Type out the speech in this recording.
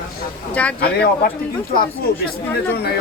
যার আর এই অফারটি কিন্তু আপু বেশি দিনের জন্য।